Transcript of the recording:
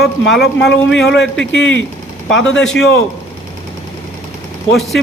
মালব মালভূমি হলো একটি কি? পাদদেশীয়। পশ্চিম।